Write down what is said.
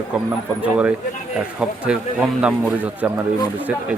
কম দাম পঞ্চগড়ে সব থেকে কম দাম মরিচ হচ্ছে আপনার এই মরিচের। এই।